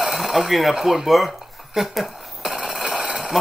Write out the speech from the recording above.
I'm getting that point, bro. My